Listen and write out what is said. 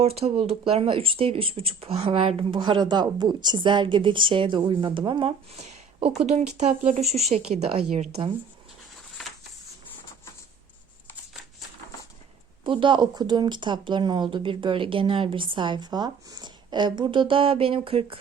Orta bulduklarıma 3 değil 3,5 puan verdim bu arada. Bu çizelgedeki şeye de uymadım ama okuduğum kitapları şu şekilde ayırdım. Bu da okuduğum kitapların olduğu bir böyle genel bir sayfa. Burada da benim 40